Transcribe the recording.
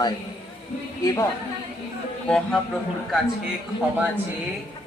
এবং মহাপ্রভুর কাছে ক্ষমা চেয়ে।